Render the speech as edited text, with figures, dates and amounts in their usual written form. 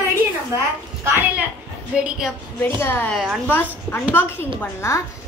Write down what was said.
வெடியை நம்ம காலையில் வெடிக்க அன்பாக்சிங் பண்ணலாம்.